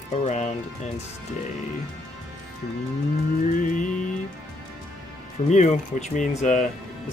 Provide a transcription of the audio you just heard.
around and stay 3 from you, which means this